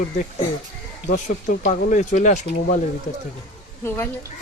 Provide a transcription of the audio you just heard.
দেখতে। দর্শক তো পাগল হয়ে চলে আসলো মোবাইলের ভিতর থেকে। মোবাইলে।